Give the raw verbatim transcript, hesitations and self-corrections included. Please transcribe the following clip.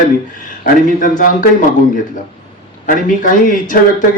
आली आणि मी त्यांचा अंकही मागून घेतला आणि मी काही इच्छा व्यक्त.